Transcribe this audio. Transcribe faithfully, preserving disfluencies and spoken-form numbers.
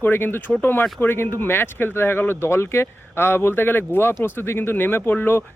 করে কিন্তু ছোট মাঠ করে কিন্তু ম্যাচ খেলতে দেখা গেল দলকে। বলতে গেলে গোয়া প্রস্তুতি কিন্তু নেমে পড়লো।